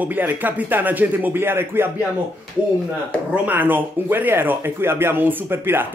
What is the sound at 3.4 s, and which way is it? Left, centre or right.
Speech, right.